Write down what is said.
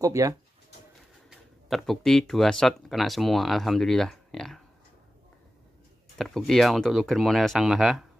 Cukup ya. Terbukti 2 shot kena semua, alhamdulillah ya. Terbukti ya untuk Luger Monel Sang Maha.